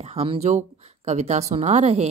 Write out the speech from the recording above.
हम जो कविता सुना रहे।